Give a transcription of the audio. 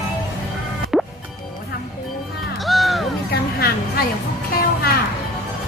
โอ้ทำปูค่ะโอ้มีการหั่นค่ะอย่างคล่องแคล่วค่ะ